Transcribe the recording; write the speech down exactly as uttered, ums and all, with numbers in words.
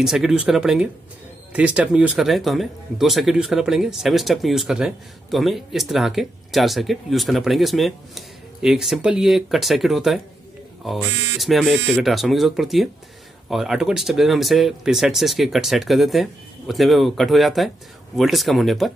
Circuit use करना पड़ेंगे। Three step में यूज़ कर रहे हैं तो हमें दो सर्किट यूज़ करना पड़ेंगे। सेवन स्टेप में यूज़ कर रहे हैं तो हमें इस तरह के चार सर्किट यूज़ करना पड़ेंगे। इसमें एक सिंपल ये कट सर्किट होता है और इसमें हमें एक ट्रिगर ट्रांसफार्मर की जरूरत पड़ती है और auto cut stabiliser हम इसे प्रीसेट से इसके कट सेट कर देते हैं, उतने में वो कट हो जाता है। वोल्टेज कम होने पर।